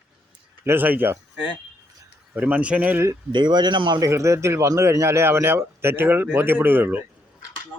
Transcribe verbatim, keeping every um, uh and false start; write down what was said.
അല്ലേ സഹിക്കാം? ഏ? ഒരു മനുഷ്യനിൽ ദൈവവചനം അവന്റെ ഹൃദയത്തിൽ വന്നു കഴിഞ്ഞാലേ അവനെ തെറ്റുകൾ ബോധ്യപ്പെടുകയുള്ളൂ.